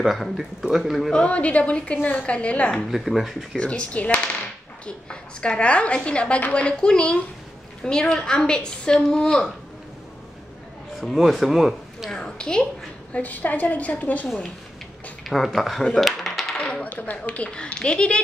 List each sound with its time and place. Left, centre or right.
0.0 s speech: centre
1.1 s speech: centre
2.0 s a woman's voice: left
2.2 s speech: centre
2.9 s speech: centre
3.5 s a woman's voice: centre
5.4 s a woman's voice: centre
11.0 s speech: centre
12.1 s a woman's voice: centre
13.1 s speech: left
15.2 s speech: centre
16.0 s coin: centre
16.5 s coin: centre
16.9 s speech: left